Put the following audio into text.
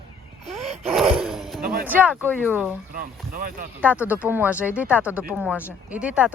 Давай, Дякую. Ром, давай тато. Тато допоможе, йди, тато допоможе. Іди, тато.